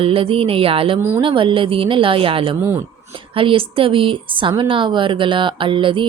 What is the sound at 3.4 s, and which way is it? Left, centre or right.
A woman's voice, right.